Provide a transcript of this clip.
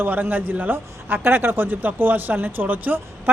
వరంగల్ జిల్లాలో అక్కడక్కడ కొంచెం తక్కువ వర్షాలని చూడొచ్చు.